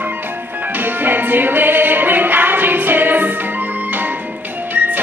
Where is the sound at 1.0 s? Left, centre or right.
Right.